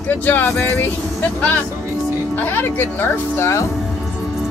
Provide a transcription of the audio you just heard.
Good job, baby. That was so easy. I had a good nerf, though.